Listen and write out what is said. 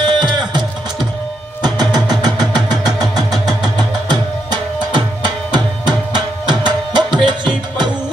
پیشی پؤ۔